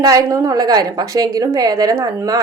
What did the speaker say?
ഉണ്ടായിരുന്നു എന്നുള്ള കാര്യം. പക്ഷേ എങ്കിലും വേദയുടെ നന്മ